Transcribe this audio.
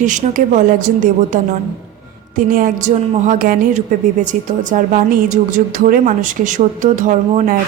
কৃষ্ণ কেবল একজন দেবতা নন, তিনি একজন মহাজ্ঞানীর রূপে বিবেচিত, যার বাণী যুগ যুগ ধরে মানুষকে সত্য, ধর্ম ও ন্যায়ের।